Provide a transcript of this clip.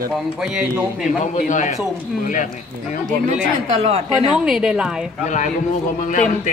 ของพ่อใหญ่นงนี่มันดินมันซุ่ม มือแรกนี่ ดินมันชื้นตลอด พ่อนงนี่ได้หลาย ได้หลายกว่าหมู่ ของเมืองแล้ว เต็ม